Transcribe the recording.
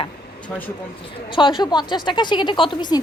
650 টাকা। 650 টাকা। সেক্ষেত্রে কত পিস নিতে?